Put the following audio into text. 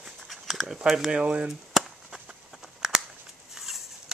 Get my pipe nail in.